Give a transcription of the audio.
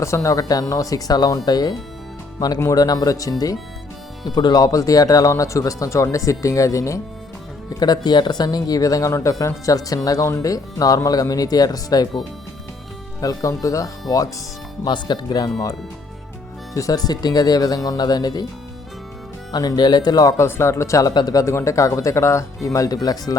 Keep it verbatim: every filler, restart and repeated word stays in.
ఉన్నాయి, ఒక ten six అలా ఉంటాయి. మనకి మూడో నెంబర్ వచ్చింది. ఇప్పుడు లోపల థియేటర్ ఎలా ఉన్నా చూపిస్తాం చూడండి, సిట్టింగ్ అదిని. ఇక్కడ థియేటర్స్ అన్నీ ఈ విధంగా ఉంటాయి ఫ్రెండ్స్, చాలా చిన్నగా ఉండి నార్మల్గా mini theatres type. Welcome to the Vox Muscat Grand Mall. చూసారు సిట్టింగ్ అది ఏ విధంగా ఉన్నది అనేది. మన ఇండియాలో అయితే లోకల్ స్లాట్లు చాలా పెద్ద పెద్దగా ఉంటాయి, కాకపోతే ఇక్కడ ఈ మల్టీప్లెక్స్.